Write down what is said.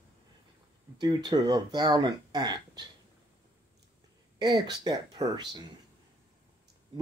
due to a violent act, ask that person,